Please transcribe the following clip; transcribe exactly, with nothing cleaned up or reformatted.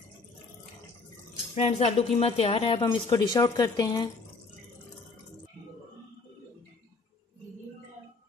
Friends, आलू कीमा तैयार है। अब हम इसको डिश आउट करते हैं।